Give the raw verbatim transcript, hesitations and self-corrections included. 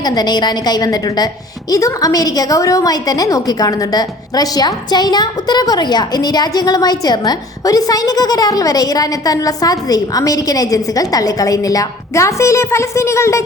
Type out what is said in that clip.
തന്നെ ഇറാന് കൈവന്നിട്ടുണ്ട്. ഇതും അമേരിക്ക ഗൗരവമായി തന്നെ നോക്കിക്കാണുന്നുണ്ട്. റഷ്യ, ചൈന, ഉത്തര കൊറിയ എന്നീ രാജ്യങ്ങളുമായി ചേർന്ന് ഒരു സൈനിക കരാറിൽ വരെ ഇറാൻ എത്താനുള്ള സാധ്യതയും അമേരിക്കൻ ഏജൻസികൾ തള്ളിക്കളയുന്നില്ല. ഗാസയിലെ ഫലസ്തീനികളുടെ